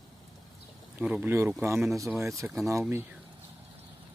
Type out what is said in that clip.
Роблю руками називається канал мій.